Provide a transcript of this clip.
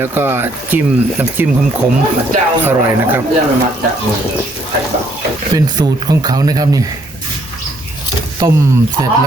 แล้วก็จิ้มน้ำจิ้มขมๆอร่อยนะครับ เป็นสูตรของเขานะครับนี่ ต้มเสร็จแล้ว